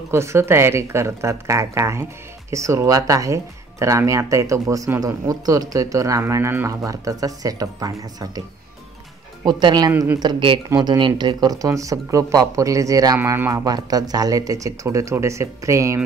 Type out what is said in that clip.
कसं तयारी करतात, काय काय आहे, ही सुरुवात आहे. तर आम्ही आता इथं बसमधून उतरतोय तो रामायण आणि महाभारताचा सेटअप पाहण्यासाठी. उतरल्यानंतर गेटमधून एंट्री करतो आणि सगळं प्रॉपरली जे रामायण महाभारतात झाले त्याचे थोडे थोडेसे फ्रेम.